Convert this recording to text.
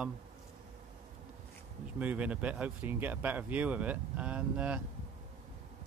Just move in a bit, hopefully you can get a better view of it. And.